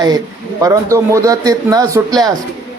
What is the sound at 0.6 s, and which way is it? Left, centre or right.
Speech, centre.